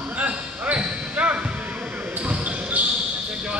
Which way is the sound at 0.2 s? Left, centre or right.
Right.